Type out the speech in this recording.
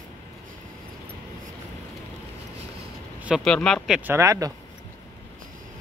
Supermarket sarado.